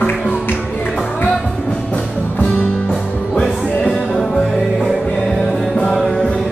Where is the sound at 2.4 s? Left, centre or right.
Left.